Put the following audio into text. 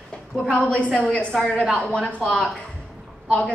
We'll probably say we'll get started about 1 o'clock, August.